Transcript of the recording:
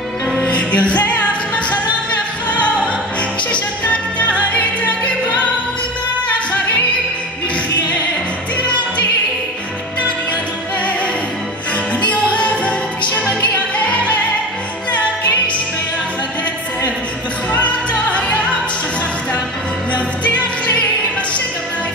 ירח בחלון מאחור, כששתקת היית גיבור, ממה החיים נחיה. תראה אותי, אתה נהיה דומה. אני אוהבת כשמגיע ערב להרגיש ביחד עצב, וכל אותו היום שכחת להבטיח לי מה שגם.